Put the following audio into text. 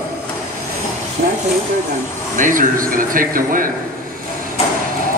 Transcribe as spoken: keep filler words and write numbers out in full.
Mazer is going to take the win.